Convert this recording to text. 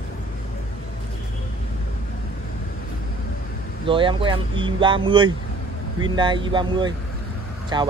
Rồi em có em i30, Hyundai i30. Chào.